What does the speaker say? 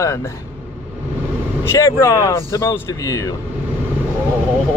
Chevron to most of you.